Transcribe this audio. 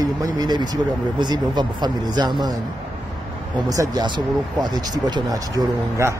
Eyo mmanyi mulina ebitiibwa byammwe bye muzimbye, muva mu famire ez'amaanyi. Omusajja asobola okukwata ekitiibwa kyo n'akijolonga.